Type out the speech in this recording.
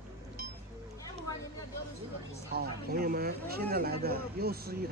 好，朋友们，现在来的又是一。